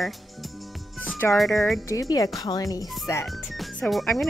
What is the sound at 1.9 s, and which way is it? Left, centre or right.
Speech, left.